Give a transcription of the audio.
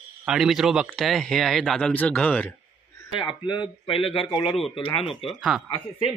आणि मित्र बघताय, हे आहे दादांचं घर. आपलं पहिलं घर कौलारू होतं, लहान होतं. असं सेम.